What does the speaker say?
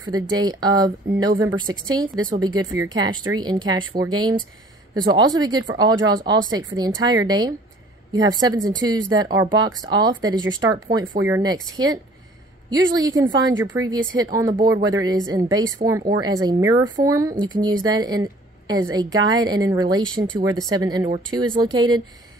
For the day of November 16th. This will be good for your Cash 3 and Cash 4 games. This will also be good for all draws, Allstate for the entire day. You have 7s and 2s that are boxed off. That is your start point for your next hit. Usually you can find your previous hit on the board, whether it is in base form or as a mirror form. You can use that as a guide and in relation to where the 7 and or 2 is located.